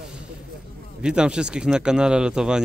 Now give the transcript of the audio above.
Witam wszystkich na kanale Lotowanie.